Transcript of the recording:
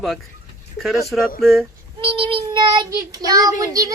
Bak. Kara suratlı. Mini minnacık yağmur gibi.